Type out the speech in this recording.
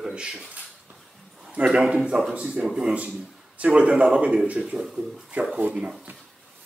Cresce. Noi abbiamo utilizzato un sistema più o meno simile. Se volete andarlo a vedere c'è il QR code in alto.